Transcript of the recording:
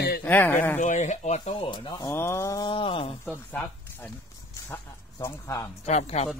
เป็นโดยออโต้เนาะ อ๋อ ต้นสักอันสองข้าง ครับ ครับ ต้น